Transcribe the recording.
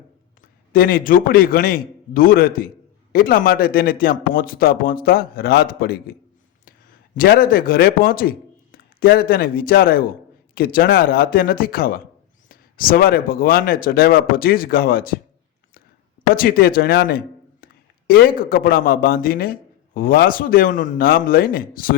તેની ઝૂંપડી ઘણી દૂર હતી, એટલા માટે તેને ત્યાં પહોંચતા પહોંચતા રાત પડી ગઈ. જ્યારે તે ઘરે પહોંચી ત્યારે તેને વિચાર આવ્યો કે ચણા રાતે નથી ખાવા, સવારે ભગવાનને ચઢાવ્યા પછી જ ખાવા છે. પછી તે ચણાને એક કપડામાં બાંધીને વાસુદેવનું નામ લઈને.